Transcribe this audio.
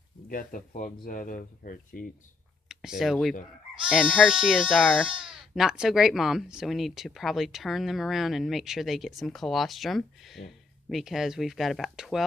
Got the plugs out of her teats. And Hershey is our not so great mom, so we need to probably turn them around and make sure they get some colostrum. Yeah. Because we've got about 12.